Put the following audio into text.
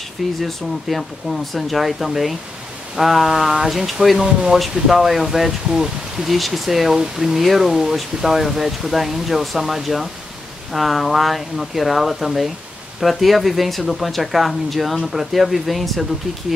Fiz isso um tempo com o Sanjay também. A gente foi num hospital ayurvédico que diz que esse é o primeiro hospital ayurvédico da Índia, o Samajam, lá no Kerala também, para ter a vivência do Panchakarma indiano, para ter a vivência do que